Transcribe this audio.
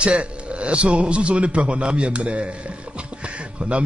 Kyɛ so sunsum ne pɛ honam yɛ mmerɛ. Honam.